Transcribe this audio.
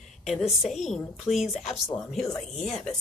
And this saying pleased Absalom. He was like, yeah, this